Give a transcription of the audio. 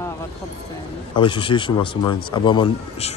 Aber trotzdem. Aber ich verstehe schon, was du meinst. Aber man